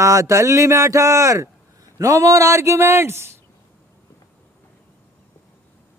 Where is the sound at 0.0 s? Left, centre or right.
Right.